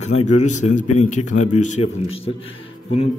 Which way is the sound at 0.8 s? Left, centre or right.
Left.